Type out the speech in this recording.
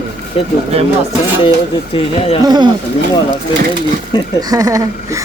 Peb tus muaj xeeb npe ua twg twg thiab yog muaj los kawg li.